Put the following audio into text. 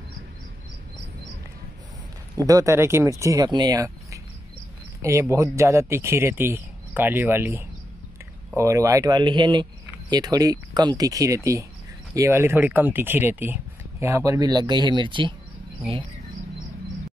दो तरह की मिर्ची है अपने यहाँ। ये बहुत ज़्यादा तीखी रहती है काली वाली, और वाइट वाली है नहीं, ये थोड़ी कम तीखी रहती है, ये वाली थोड़ी कम तीखी रहती है। यहाँ पर भी लग गई है मिर्ची ये।